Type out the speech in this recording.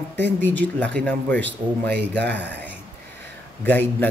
10-digit lucky numbers. Oh my God. Guide na.